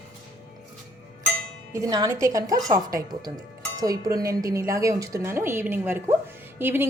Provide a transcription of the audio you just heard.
ఇది నానితే కనుక సాఫ్ట్ అయిపోతుంది. సో ఇప్పుడు నేను దీన్ని ఇలాగే ఉంచుతున్నాను ఈవినింగ్ వరకు. ఈవినింగ్.